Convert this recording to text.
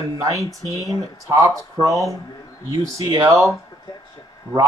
19 Topps Chrome UCL.